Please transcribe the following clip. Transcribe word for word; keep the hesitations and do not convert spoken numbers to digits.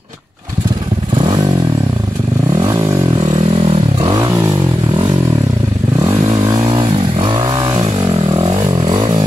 (no speech)